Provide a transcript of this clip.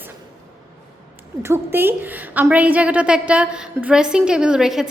ঢুকতেই আমরা এই জায়গাটাতে একটা ড্রেসিং টেবিল রেখেছি।